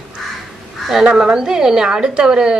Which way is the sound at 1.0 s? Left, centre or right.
Right.